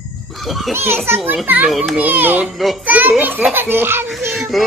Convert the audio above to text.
Nih, sabun No, no, no, no.